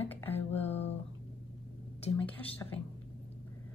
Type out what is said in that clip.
I will do my cash stuffing.